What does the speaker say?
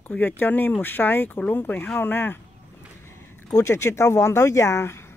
Kuv yuav coj nej mus saib kuv lub greenhouse na. Kuv tseem tsis tau vov ntaub yas.